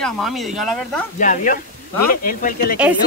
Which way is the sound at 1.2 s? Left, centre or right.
Left.